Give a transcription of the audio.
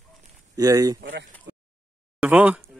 E aí? Bora. Tudo bom?